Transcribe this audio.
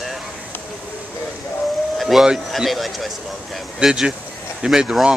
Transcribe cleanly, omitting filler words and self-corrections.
Well, I made my choice a long time ago. Did you? You made the wrong